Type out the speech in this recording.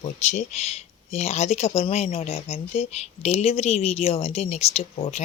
போச்சு. அதுக்கப்புறமா என்னோடய வந்து டெலிவரி வீடியோ வந்து நெக்ஸ்ட்டு போடுறேன்.